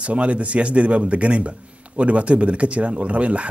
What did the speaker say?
Soomaaliya siyaasaddeeda baaban deganaynba oo dhibaatooyin badan ka jiraan oo la raba in la.